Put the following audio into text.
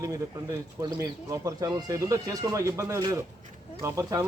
మీ representation ఇచ్చుకోండి. మీ proper channels ఏది ఉంటే చేసుకోండి, మాకు ఇబ్బంది ఏం లేదు. Proper channel.